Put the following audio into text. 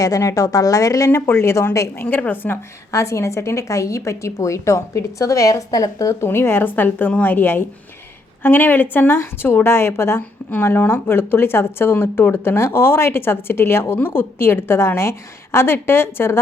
വേദന കേട്ടോ. തള്ളവിരൽ തന്നെ പൊള്ളിയതുകൊണ്ടേ ഭയങ്കര പ്രശ്നം. ആ ചീനച്ചട്ടീന്റെ കൈ പറ്റി പോയിട്ടോ. പിടിച്ചത് വേറെ സ്ഥലത്ത്, തുണി വേറെ സ്ഥലത്ത് എന്ന് മാതിരിയായി. അങ്ങനെ വെളിച്ചെണ്ണ ചൂടായപ്പോൾ ദാ നല്ലോണം വെളുത്തുള്ളി ചതച്ചതൊന്ന് ഇട്ട് കൊടുത്തിന്. ഓവറായിട്ട് ചതച്ചിട്ടില്ല, ഒന്ന് കുത്തിയെടുത്തതാണ്. അതിട്ട്.